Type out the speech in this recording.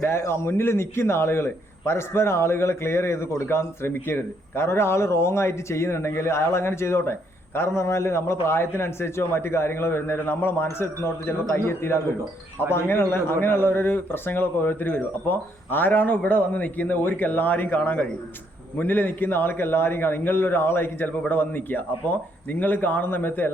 മുന്നിൽ നിൽക്കുന്ന ആളുകൾ പരസ്പരം ആളുകൾ ക്ലിയർ ചെയ്ത് കൊടുക്കാൻ ശ്രമിക്കരുത്. കാരണം ഒരാൾ റോങ് ആയിട്ട് ചെയ്യുന്നുണ്ടെങ്കിൽ അയാൾ അങ്ങനെ ചെയ്തോട്ടെ. കാരണം എന്ന് പറഞ്ഞാൽ നമ്മളെ പ്രായത്തിനനുസരിച്ചോ മറ്റു കാര്യങ്ങളോ വരുന്നേരം നമ്മളെ മനസ്സെത്തുന്നിടത്ത് ചിലപ്പോൾ കൈ എത്തിയില്ലാന്ന് വരും. അപ്പോൾ അങ്ങനെയുള്ള ഓരോരോ പ്രശ്നങ്ങളൊക്കെ ഓരോരുത്തർ വരും. അപ്പോൾ ആരാണോ ഇവിടെ വന്ന് നിൽക്കുന്നത് ഓർക്ക് എല്ലാവരെയും കാണാൻ കഴിയും. മുന്നിൽ നിൽക്കുന്ന ആൾക്ക് എല്ലാവരെയും കാണാം. നിങ്ങളിലൊരാളായിരിക്കും ചിലപ്പോൾ ഇവിടെ വന്ന് നിൽക്കുക. അപ്പോൾ നിങ്ങൾ കാണുന്ന സമയത്ത്.